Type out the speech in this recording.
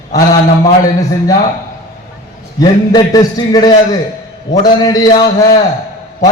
ஆனா நம்ம ஆள் என்ன செஞ்சா, எந்த டெஸ்டும் கிடையாது, உடனடியாக.